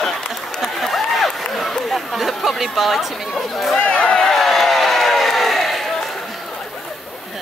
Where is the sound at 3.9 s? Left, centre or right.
Left.